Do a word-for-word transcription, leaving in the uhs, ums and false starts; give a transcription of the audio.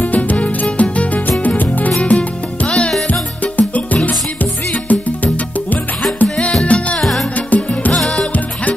أنا وكل شي بسيط والمحبة.